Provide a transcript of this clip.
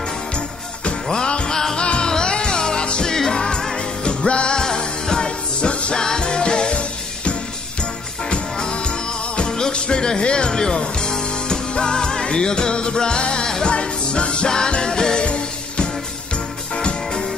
Well, I see the bright, sunshiny day. Oh, look straight ahead, you. Yeah, there's a bright, sunshiny day.